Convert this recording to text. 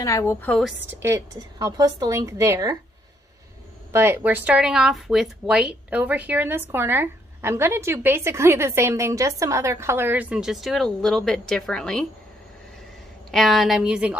And I will post it, I'll post the link there. But we're starting off with white over here in this corner. I'm going to do basically the same thing, just some other colors, and just do it a little bit differently. And I'm using